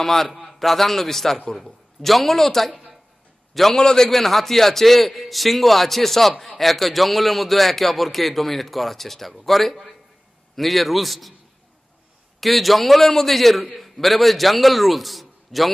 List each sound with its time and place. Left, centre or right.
0.0 s a man's voice: centre
3.7 s a man's voice: centre
4.1 s a man's voice: centre
12.4 s a man's voice: centre